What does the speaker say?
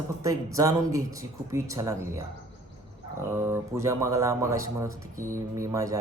फक्त एक जाणून घ्यायची खूप इच्छा लागली आहे. पूजा मला मगाशी म्हणत होती की मी माझ्या.